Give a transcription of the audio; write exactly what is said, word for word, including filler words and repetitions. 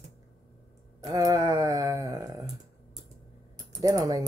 Uh, that don't make